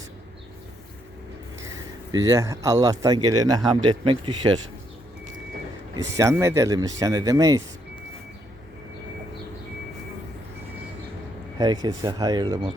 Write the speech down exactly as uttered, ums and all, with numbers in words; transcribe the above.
Bize Allah'tan gelene hamd etmek düşer. İsyan mı edelim? İsyan edemeyiz. Herkese hayırlı mutlu.